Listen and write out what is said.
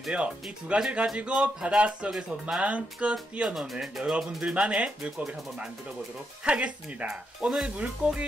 이 두 가지를 가지고 바닷속에서 마음껏 뛰어노는 여러분들만의 물고기를 한번 만들어 보도록 하겠습니다. 오늘 물고기